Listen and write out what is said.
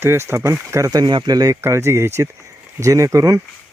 व्यवस्थापन करताना आपल्याला एक काळजी घ्यायची, जेणेकरून.